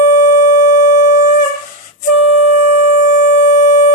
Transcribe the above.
(no speech)